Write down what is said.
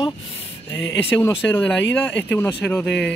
Ese 1-0 de la ida, este 1-0 de